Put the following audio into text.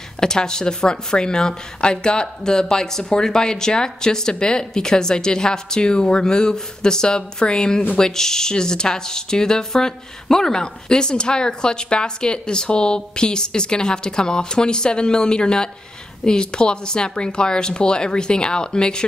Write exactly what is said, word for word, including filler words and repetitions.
attached to the front frame mount. I've got the bike supported by a jack just a bit because I did have to remove the subframe, which is attached to the front motor mount. This entire clutch basket, this whole piece is gonna have to come off. twenty-seven millimeter nut. You pull off the snap ring pliers and pull everything out. Make sure